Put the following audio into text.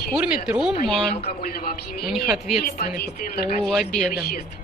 Кормит Роман. У них ответственный по обедам.